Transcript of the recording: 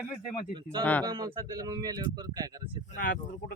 मिळते म्हणते ती. चालू कामाला सध्याला मग मेल्यावर परत काय करायचं? पण आता तर कुठं.